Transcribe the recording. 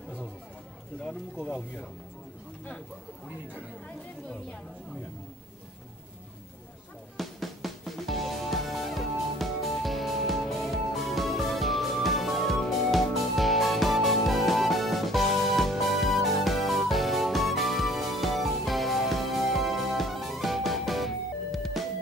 そうそうそう。あの向こうが海やろ。うん。全部海やろ。海やな。